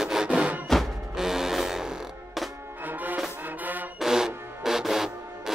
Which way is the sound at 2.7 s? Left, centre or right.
Right.